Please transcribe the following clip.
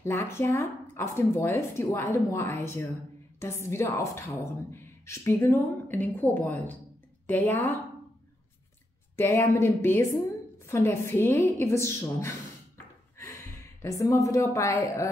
Lag ja auf dem Wolf die uralte Mooreiche. Das Wiederauftauchen. Spiegelung in den Kobold. Der ja mit dem Besen von der Fee, ihr wisst schon. Da sind wir wieder bei